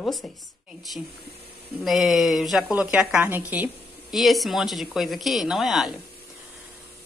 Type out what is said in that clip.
Vocês. Gente, já coloquei a carne aqui. E esse monte de coisa aqui não é alho.